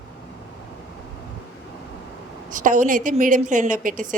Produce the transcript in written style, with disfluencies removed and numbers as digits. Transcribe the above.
స్టవ్ని అయితే మీడియం ఫ్లేమ్లో పెట్టేసి.